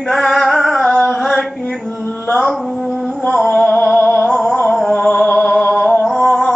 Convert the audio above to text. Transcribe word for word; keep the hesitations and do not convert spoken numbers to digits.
إله إلا الله.